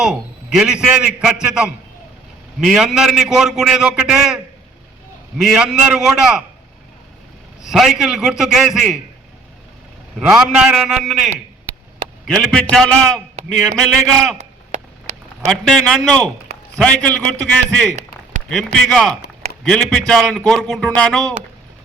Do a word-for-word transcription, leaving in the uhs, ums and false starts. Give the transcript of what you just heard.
గెలిసేది ఖచ్చితం. మీ అందరినీ కోరుకునేది ఒక్కటే, మీ అందరూ కూడా సైకిల్ గుర్తుకేసి రామ్నారాయణని గెలిపించాలా మీ ఎమ్మెల్యేగా, అట్నే నన్ను సైకిల్ గుర్తుకేసి ఎంపీగా గెలిపించాలని కోరుకుంటున్నాను.